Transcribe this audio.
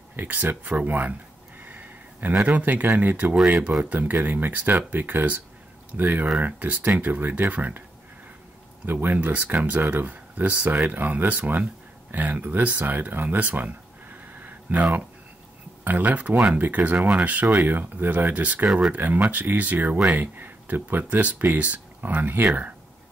except for one. And I don't think I need to worry about them getting mixed up because they are distinctively different. The windlass comes out of this side on this one and this side on this one. Now, I left one because I want to show you that I discovered a much easier way to put this piece on here.